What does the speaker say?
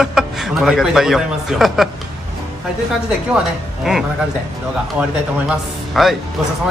お腹いっぱいでございますよ。はい、という感じで今日はね、こんな感じで動画終わりたいと思います。はい。ごちそうさま。